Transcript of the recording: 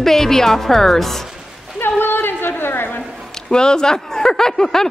Baby off hers. No, Willow didn't go to the right one. Willow's not the right one.